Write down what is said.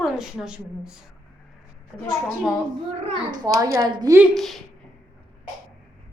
Buranın ışığını açmamız. Arkadaşlar, şu an mutfağa geldik.